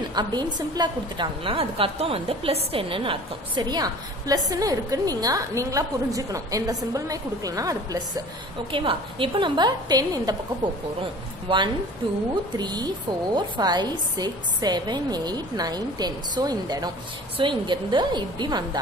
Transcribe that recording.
அப்படின்னு சிம்பிளா கொடுத்துட்டாங்கன்னா அதுக்கு அர்த்தம் வந்து பிளஸ் 10ன்னு அர்த்தம். சரியா? பிளஸ்ன்னு இருக்குன்னு நீங்களா புரிஞ்சுக்கணும். எந்த சிம்பிளுமே கொடுக்கலன்னா அது பிளஸ். ஓகேவா? இப்போ நம்ம 10 இந்த பக்கம் போக போறோம். 1 2 3 4 5 6 7 8 9 10. ஸோ இங்கிருந்து இப்படி வந்தா.